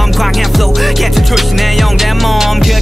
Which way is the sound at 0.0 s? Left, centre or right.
Centre.